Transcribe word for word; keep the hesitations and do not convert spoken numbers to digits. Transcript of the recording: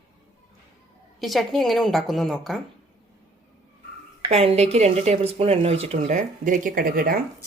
ഈ ചട്നി എങ്ങനെ ഉണ്ടാക്കുന്നത് നോക്കാം. പാനിലേക്ക് രണ്ട് ടേബിൾ സ്പൂൺ എണ്ണ ഒഴിച്ചിട്ടുണ്ട്. ഇതിലേക്ക് കടുകിടാം.